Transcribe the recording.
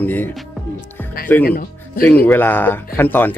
นี้ ซึ่งเวลาขั้นตอน